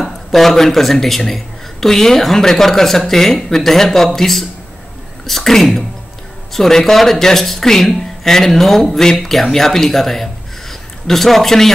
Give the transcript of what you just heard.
Power point presentation है। तो ये हम रिकॉर्ड कर सकते हैं with the help of this screen. So record just screen and no web cam यहाँ पे लिखा था। यहाँ दूसरा ऑप्शन है।